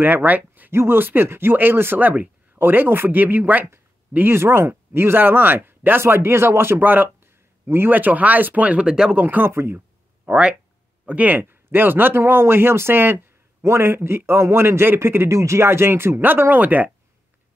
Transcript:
That, right? You Will Smith, you A-list celebrity. Oh, they gonna forgive you, right? He was wrong. He was out of line. That's why Denzel Washington brought up, when you at your highest point is what the devil gonna come for you. All right? Again, there was nothing wrong with him saying wanting Jada Pinkett to do G.I. Jane 2. Nothing wrong with that.